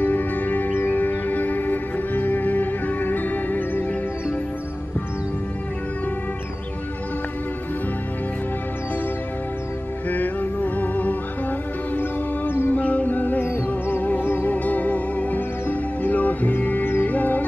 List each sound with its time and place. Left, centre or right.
0.0 s music: left
10.0 s music: left
11.9 s music: left
12.7 s music: left
14.0 s music: left